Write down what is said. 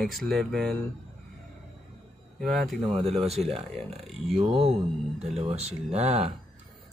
Next level. Diba? Tignan mo, dalawa sila. Ayan. Yun. Dalawa sila.